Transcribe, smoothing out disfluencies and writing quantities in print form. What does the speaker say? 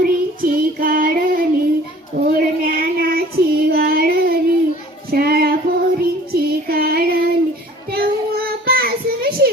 पोरींची काढली, ओढ ज्ञानाची वाढली, शाळा पोरींची काढली, तेव्हापासून.